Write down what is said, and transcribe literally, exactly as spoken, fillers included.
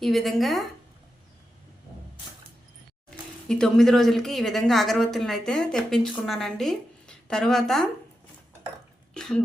ఈ విధంగా ఈ తొమ్మిది రోజులకి ఈ విధంగా అగరవత్తులను అయితే తెప్పించుకున్నానండి. తరువాత.